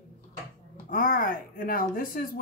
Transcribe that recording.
All right, and now this is